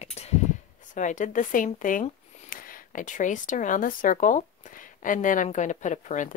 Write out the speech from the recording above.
So I did the same thing. I traced around the circle, and then I'm going to put a parenthesis.